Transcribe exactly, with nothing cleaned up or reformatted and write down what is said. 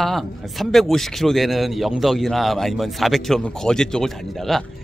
삼백오십 킬로미터 되는 영덕이나 아니면 사백 킬로미터 거제 쪽을 다니다가.